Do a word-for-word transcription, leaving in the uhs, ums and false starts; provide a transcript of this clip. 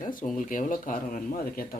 So உங்களுக்கு எவ்வளோ காரம் வேணுமோ அதுக்கேற்ற.